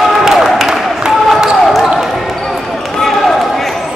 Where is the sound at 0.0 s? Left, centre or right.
Centre.